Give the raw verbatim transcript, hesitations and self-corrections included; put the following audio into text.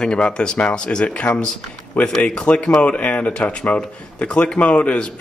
Thing about this mouse is it comes with a click mode and a touch mode. The click mode is